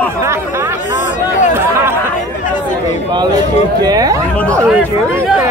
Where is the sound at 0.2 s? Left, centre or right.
Centre.